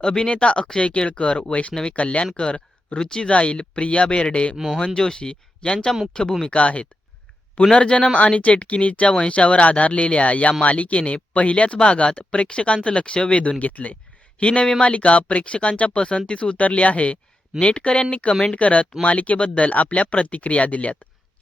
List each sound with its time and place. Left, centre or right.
0.0 s speech: left
3.2 s speech: left
4.5 s speech: centre
4.9 s speech: left
6.5 s speech: left
13.7 s speech: left
14.3 s speech: left
16.6 s speech: left
17.6 s speech: left
18.3 s speech: left
18.5 s speech: left